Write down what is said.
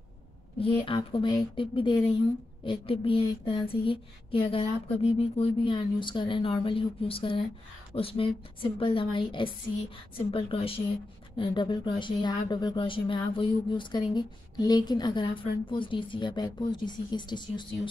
ये आपको मैं एक टिप भी दे रही हूँ, एक टिप भी है एक तरह से ये कि अगर आप कभी भी कोई भी यार्न यूज़ कर रहे हैं, normally hook use कर रहे हैं, उसमें सिंपल हमारी SC, simple crochet, double crochet या आप डबल क्रोशे में आप वही हुक यूज़ करेंगे। लेकिन अगर आप front post DC या back post DC की स्टिच यूज़।